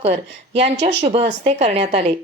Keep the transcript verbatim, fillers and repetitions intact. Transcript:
यांच्या शुभ हस्ते करण्यात आले.